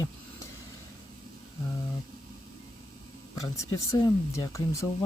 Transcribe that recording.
В принципі, все. Дякуємо за увагу.